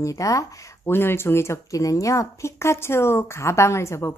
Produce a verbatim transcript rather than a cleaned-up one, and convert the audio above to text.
오늘 종이접기는요, 피카츄 가방을 접어.